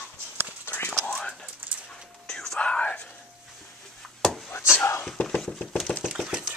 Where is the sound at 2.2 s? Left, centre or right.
Centre.